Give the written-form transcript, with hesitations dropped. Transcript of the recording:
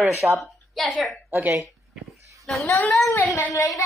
The shop? Yeah, sure. Okay. No, no, no, no, no, no.